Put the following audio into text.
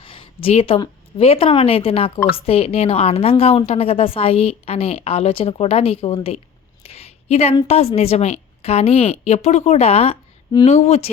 జీతం, వేతనం అనేది నాకు వస్తే నేను ఆనందంగా ఉంటాను కదా సాయి అనే ఆలోచన కూడా నీకు ఉంది. ఇదంతా నిజమే. కానీ ఎప్పుడు కూడా నువ్వు